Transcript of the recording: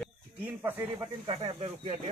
तीन पसेरी बटिन कहते हैं, अब्बे रुपया।